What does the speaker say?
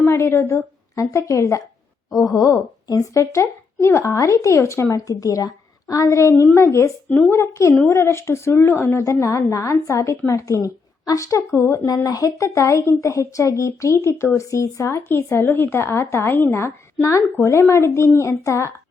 ಮಾಡಿರೋದು ಅಂತ ಕೇಳ್ದ. ಓಹೋ ಇನ್ಸ್ಪೆಕ್ಟರ್, ನೀವು ಆ ರೀತಿ ಯೋಚನೆ ಮಾಡ್ತಿದ್ದೀರಾ? ಆದರೆ ನಿಮಗೆ 100ಕ್ಕೆ 100ರಷ್ಟು ಸುಳ್ಳು ಅನ್ನೋದನ್ನು ನಾನು ಸಾಬೀತು ಮಾಡ್ತೀನಿ. ಅಷ್ಟಕ್ಕೂ ನನ್ನ ಹೆತ್ತ ತಾಯಿಗಿಂತ ಹೆಚ್ಚಾಗಿ ಪ್ರೀತಿ ತೋರಿಸಿ ಸಾಕಿ ಸಲುಹಿದ ಆ ತಾಯಿನ ನಾನು ಕೊಲೆ ಮಾಡಿದ್ದೀನಿ ಅಂತ.